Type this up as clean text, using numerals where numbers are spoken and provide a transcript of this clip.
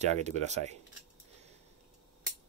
てあげてください。